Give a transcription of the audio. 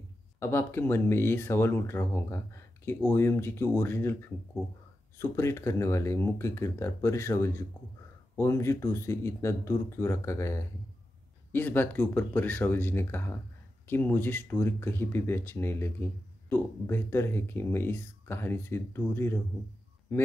अब आपके मन में ये सवाल उठ रहा होगा कि OMG की ओरिजिनल फिल्म को सुपरहिट करने वाले मुख्य किरदार परेश रावल जी को OMG 2 से इतना दूर क्यों रखा गया है। इस बात के ऊपर परेश रावल जी ने कहा कि मुझे स्टोरी कहीं पे भी अच्छी नहीं लगी, तो बेहतर है कि मैं इस कहानी से दूर ही रहूं।